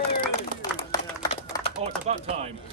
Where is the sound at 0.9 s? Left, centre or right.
Centre.